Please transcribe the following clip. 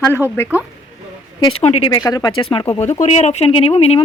ಅಲ್ಲಿ ಹೋಗಬೇಕು. ಎಷ್ಟು ಕ್ವಾಂಟಿಟಿ ಬೇಕಾದರೂ ಪರ್ಚೇಸ್ ಮಾಡ್ಕೋಬೋದು. ಕೊರಿಯರ್ ಆಪ್ಷನ್ಗೆ ನೀವು ಮಿನಿಮಮ್.